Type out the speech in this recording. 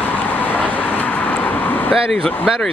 Batteries